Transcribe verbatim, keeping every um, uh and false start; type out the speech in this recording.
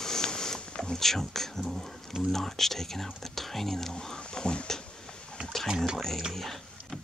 Little chunk, little, little notch taken out with a tiny little point and a tiny little A.